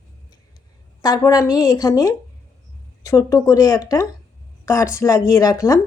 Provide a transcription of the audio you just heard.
তারপর আমি এখানে ছোট্ট করে একটা কাটস লাগিয়ে রাখলাম।